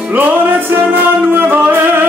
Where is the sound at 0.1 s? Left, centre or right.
Right.